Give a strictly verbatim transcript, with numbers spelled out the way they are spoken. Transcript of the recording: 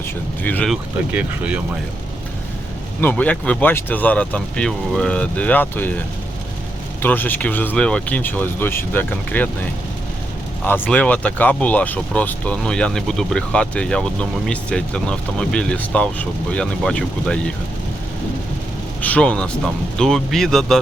Двіжух таких, що йо-моє. Ну, бо, як ви бачите, зараз там пів е, дев'ятої. Трошечки вже злива кінчилась, дощ іде конкретний. А злива така була, що просто, ну, я не буду брехати, я в одному місці я на автомобілі став, щоб я не бачив, куди їхати. Що у нас там? До обіда.